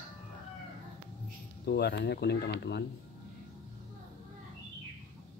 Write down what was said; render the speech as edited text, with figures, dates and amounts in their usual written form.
Itu warnanya kuning teman-teman.